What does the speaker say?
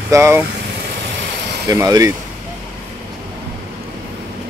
Estado de Madrid.